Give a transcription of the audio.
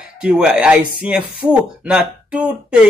ki wè Ayisyen fou nan tout peyi.